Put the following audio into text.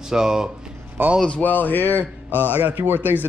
So all is well here. I got a few more things to